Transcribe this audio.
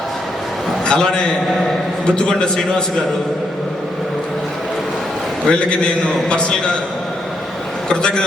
అలానే గుత్తికొండ శ్రీనివాస్ గారు, వీళ్ళకి నేను పర్సనల్గా కృతజ్ఞత.